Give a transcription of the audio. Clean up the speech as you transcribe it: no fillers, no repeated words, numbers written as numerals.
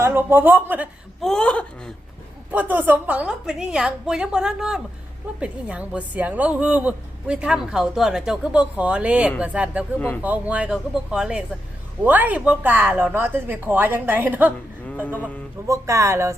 หลวงพ่อพงษ์มาปู่ ปู่ตู่สมหวังเราเป็นอีหยังปู่ยังบ่ทันนอนเราเป็นอีหยังบ่เสียงเราฮืออุ้ยทำเขาตัวน่ะเจ้าคือบ่ขอเลขว่าซั่นเจ้าคือบ่ขอหวยเจ้าคือบ่ขอเลขซั่นโอ้ยบ่กล้าแล้วเนาะจะไปขอจังไดเนาะเขาก็ว่าหนูบ่กล้าแล้ว